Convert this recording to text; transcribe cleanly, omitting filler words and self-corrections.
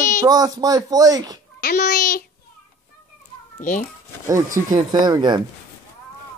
Frost My Flake. Emily. Yeah. Hey, it's Toucan Sam again.